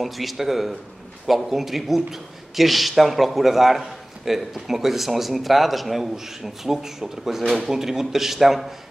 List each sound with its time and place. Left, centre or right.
0.0 s a man's voice: centre